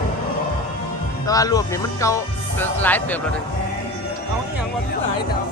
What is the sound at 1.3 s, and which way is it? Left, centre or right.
A man's voice, centre.